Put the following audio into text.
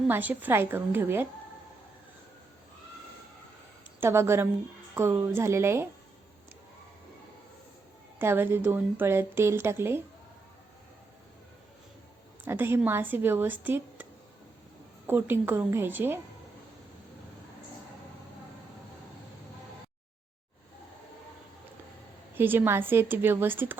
मासे फ्राय करून घेऊयात. तवा गरम झालेला आहे, त्यावरती 2 पळ्या तेल टाकले. आता हे मासे व्यवस्थित कोटिंग करून घ्यायचे. हे जे मासे आहेत ते व्यवस्थित.